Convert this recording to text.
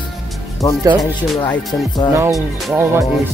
Potential items. Now all what is.